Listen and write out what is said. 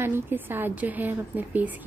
पानी के साथ जो है हम अपने फेस की।